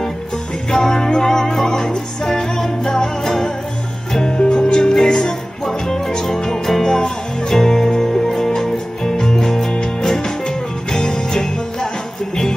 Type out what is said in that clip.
ในการรอคอยที่แสนนาน คงจะมีสักวันฉันคงได้เจอ เจ็บมาแล้วตั้งกี่